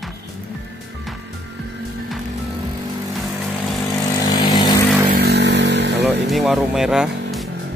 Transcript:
Kalau ini waru merah.